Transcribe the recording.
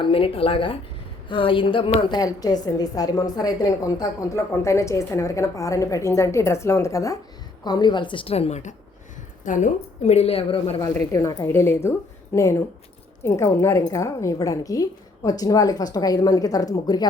1 minute అలాగా. ఇందమ్మ అంత help చేసింది ఈసారి. మొన్నసారి అయితే నేను కొంతలో కొంతైనా చేశాను. ఎవరికైనా పారని పెట్టిందంటే ఈ డ్రెస్లో ఉంది కదా, కామ్లీ వాళ్ళ సిస్టర్ అనమాట తను. మిడిల్లో ఎవరో మరి వాళ్ళ రిలేటివ్ నాకు ఐడియా లేదు. నేను ఇంకా ఉన్నారు ఇంకా ఇవ్వడానికి. వచ్చిన వాళ్ళకి ఫస్ట్ ఒక 5 మందికి, తర్వాత ముగ్గురికి.